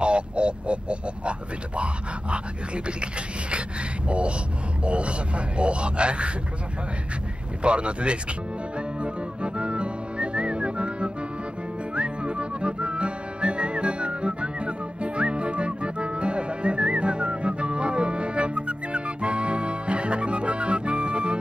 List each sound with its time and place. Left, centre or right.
0.0 s a sound: right
2.3 s a man's voice: right
7.6 s a man's voice: right
8.7 s whistling: right
11.9 s music: right